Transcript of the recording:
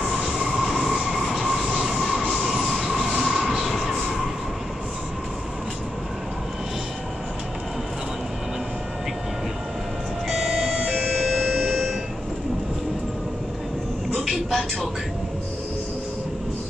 Bukit Batok.